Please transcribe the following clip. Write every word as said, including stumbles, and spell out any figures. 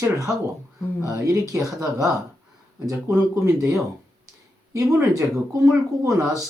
하고 음. 아, 이렇게 하다가 이제 꾸는 꿈인데요. 이분은 이제 그 꿈을 꾸고 나서.